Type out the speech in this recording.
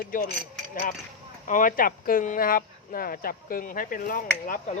ถยนต์นะครับ เอามาจับกึงนะครับจับกึงให้เป็นร่องรับกับ